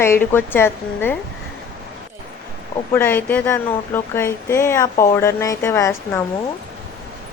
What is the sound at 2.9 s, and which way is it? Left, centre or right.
Speech, centre.